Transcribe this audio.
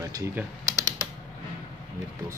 ठीक है मेरे दोस्त।